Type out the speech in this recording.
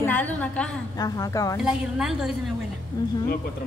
Aguinaldo, una caja. Ajá, cabal. El aguinaldo, dice mi abuela. No, 4.